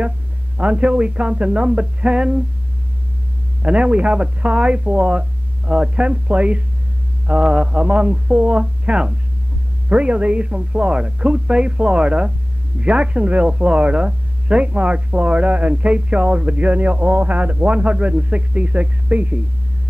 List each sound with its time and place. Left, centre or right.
0.6 s a man's voice: right
3.6 s a man's voice: right